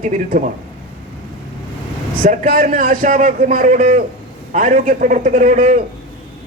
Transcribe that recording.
വിരുദ്ധമാണ്. സർക്കാരിന് ആശാവർക്കർമാരോട്, ആരോഗ്യ പ്രവർത്തകരോട്.